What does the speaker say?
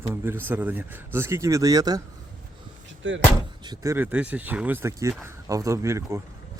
Автомобіль всередині. За скільки віддаєте? 4. 4 тисячі. Ось такі автомобільку.